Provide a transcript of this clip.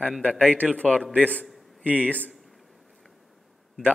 And the title for this is The